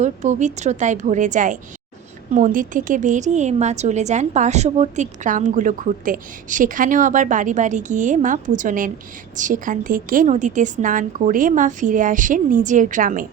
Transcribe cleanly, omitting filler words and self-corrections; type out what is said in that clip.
পবিত্রতায় ভরে যায়। মন্দির থেকে বেরিয়ে মা চলে যান পার্শ্ববর্তী গ্রামগুলো ঘুরতে। সেখানেও আবার বাড়ি বাড়ি গিয়ে মা পুজো নেন। সেখান থেকে নদীতে স্নান করে মা ফিরে আসেন নিজের গ্রামে।